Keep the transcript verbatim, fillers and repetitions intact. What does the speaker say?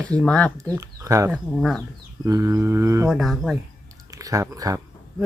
ขี่ม้าพุ่นติ ครับ ในห้องน้ำ อืม ก็ดากไว้ ครับครับ